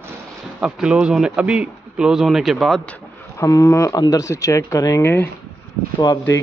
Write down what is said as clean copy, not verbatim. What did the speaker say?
अब अभी क्लोज़ होने के बाद हम अंदर से चेक करेंगे। तो आप देख।